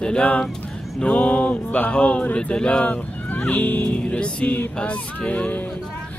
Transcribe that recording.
دلم، نو بهار دلم، می‌رسی پس کی؟